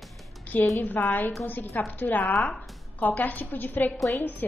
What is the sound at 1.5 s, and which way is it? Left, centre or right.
Music, left.